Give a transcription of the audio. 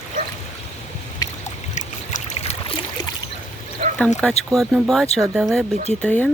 Там качку одну бачу, а де лебеді, то я